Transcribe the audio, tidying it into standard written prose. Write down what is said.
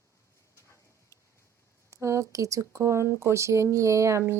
তো কিছুক্ষণ কষিয়ে নিয়ে আমি।